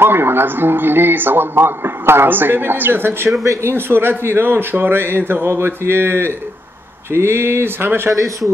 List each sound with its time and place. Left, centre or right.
0.0 s a man's voice: right